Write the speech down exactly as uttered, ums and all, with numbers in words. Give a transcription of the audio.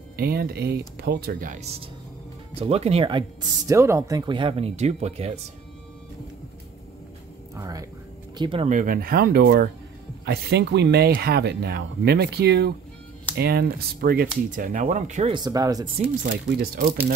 And a Poltergeist. So looking here, I still don't think we have any duplicates. All right, keeping her moving. Houndour, I think we may have it now. Mimikyu and Sprigatito. Now what I'm curious about is it seems like we just opened